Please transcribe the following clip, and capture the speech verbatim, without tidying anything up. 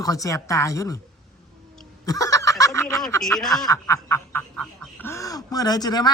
ข่อยแสบตาอยู่นี่ ก็มีราศีนะ เมื่อใดจะได้มา